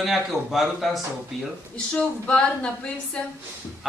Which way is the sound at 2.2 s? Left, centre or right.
Centre.